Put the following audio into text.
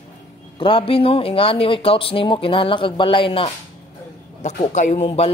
Grabe no, ingani oy couch nimo, kinahanglan kag balay na dako kayo mong balay.